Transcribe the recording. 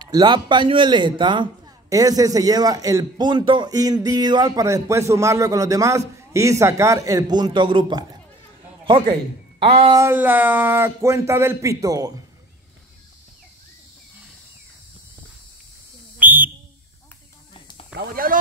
La pañueleta, ese se lleva el punto individual para después sumarlo con los demás y sacar el punto grupal. Ok, a la cuenta del pito. ¡Vamos, diablo!